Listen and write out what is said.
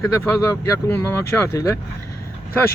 De fazla yakın olmamak şartıyla taş.